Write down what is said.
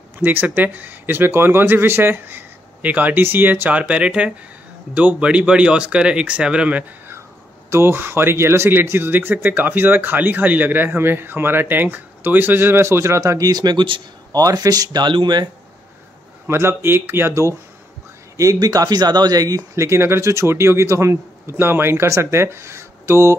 देख सकते हैं इसमें कौन कौन सी फ़िश है। एक RTC है, 4 पैरेट है, 2 बड़ी बड़ी ऑस्कर है, एक सेवरम है, तो और एक येलो सिगलेट थी। तो देख सकते हैं काफ़ी ज़्यादा खाली खाली लग रहा है हमें हमारा टैंक। तो इस वजह से मैं सोच रहा था कि इसमें कुछ और फ़िश डालूँ मैं, मतलब एक या दो, एक भी काफ़ी ज़्यादा हो जाएगी, लेकिन अगर जो छोटी होगी तो हम उतना माइंड कर सकते हैं। तो।